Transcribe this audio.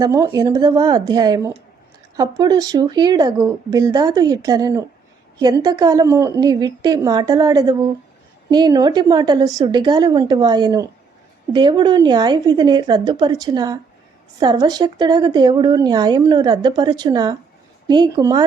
8వ అధ్యాయము. అప్పుడు షూహీయుడగు బిల్దదు ఇట్లనెను, ఎంతకాలము నీ విట్టి మాటలాడెదవు? నీ నోటి మాటలు సుడిగాలి వంటివాయెను. దేవుడు న్యాయవిధిని రద్దుపరచునా? సర్వశక్తుడగు దేవుడు న్యాయమును రద్దుపరచునా? నీ కుమారు.